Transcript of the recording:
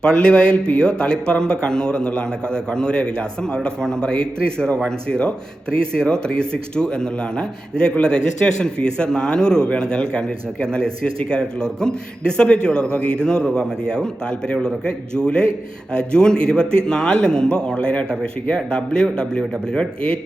Pallivayal PO, Taliparamba, Kannur എന്നുള്ളതാണ് കണ്ണൂരെ വിലാസം. അവരുടെ ഫോൺ നമ്പർ 8301030362 എന്നുള്ളതാണ്. ഇതിലേക്കുള്ള രജിസ്ട്രേഷൻ ഫീസ് 400 രൂപയാണ് ജനറൽ കാൻഡിഡേറ്റ്സിനൊക്കെ. എന്നാൽ SC STക്കാരായിട്ടുള്ളവർക്കും ഡിസബിലിറ്റി ഉള്ളവർക്കൊക്കെ 200 രൂപ മതിയാകും. താല്പര്യമുള്ളവർക്ക് ജൂൺ 24-ന് മുമ്പ് ഓൺലൈനായിട്ട് അപേക്ഷിക്കുക. www.